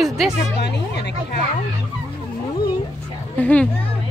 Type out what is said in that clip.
Is this? A bunny and a cow. Moo.